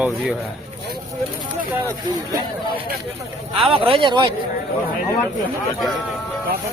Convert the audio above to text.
આવક રોજે રોજ.